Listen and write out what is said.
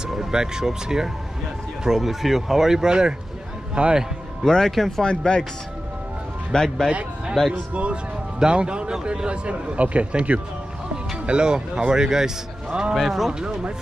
Or bag shops here? Probably few. How are you, brother? Hi. Where I can find bags? Bags. Down? Okay, thank you. Hello, how are you guys? Where from?